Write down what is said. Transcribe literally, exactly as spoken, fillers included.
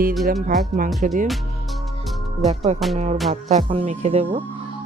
দিয়ে দিলাম ভাত মাংস দিয়ে। দেখো এখন ওর ভাতটা এখন মেখে দেবো।